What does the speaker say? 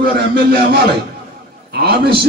గారు ఎమ్మెల్యే అవ్వాలి. ఆ విషయం.